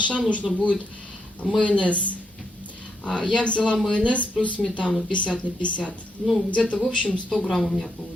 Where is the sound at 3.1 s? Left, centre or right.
Left.